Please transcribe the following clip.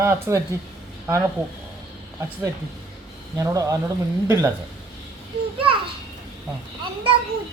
അച്ഛ തെറ്റി, ആന പോ, അച്ഛ തെറ്റി. ഞാനോട് മിണ്ടില്ല അച്ഛൻ. ആ.